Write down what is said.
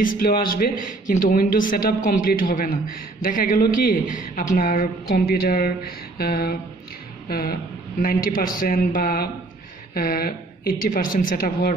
ডিসপ্লেও আসবে, কিন্তু Windows set up complete হবে না। দেখা গেল কি আপনার কম্পিউটার 90% বা 80% সেট আপ হওয়ার।